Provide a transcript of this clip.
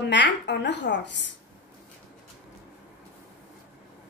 Man on a horse.